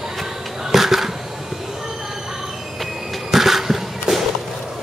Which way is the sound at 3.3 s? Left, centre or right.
Centre.